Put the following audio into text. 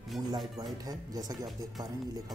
Moonlight white है, जैसा कि आप देख पा रहे हैं ये लिखा।